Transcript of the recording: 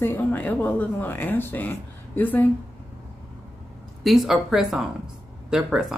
See, oh, my elbow looking a little ashy. You see? These are press-ons. They're press-ons.